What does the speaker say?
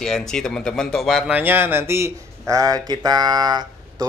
CNC teman-teman. Untuk warnanya nanti kita